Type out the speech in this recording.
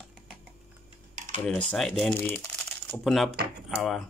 Put it aside. Then we open up our